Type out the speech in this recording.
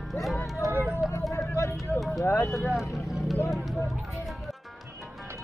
Ya, itu dia.